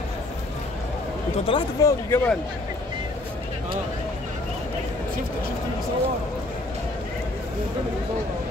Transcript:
انت طلعت فوق الجبل. آه شفت اللي بيصور؟